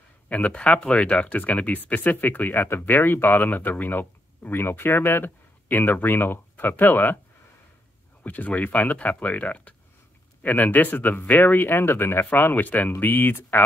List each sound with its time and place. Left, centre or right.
0.3 s speech: centre
8.2 s speech: left